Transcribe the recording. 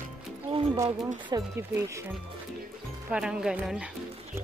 Ang bagong subdivision. Parang ganun.